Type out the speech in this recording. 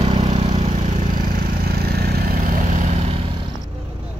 (no speech)